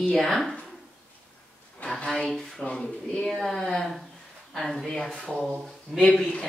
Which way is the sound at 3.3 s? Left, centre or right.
Centre.